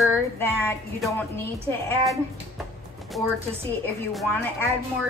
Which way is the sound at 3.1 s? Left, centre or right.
Centre.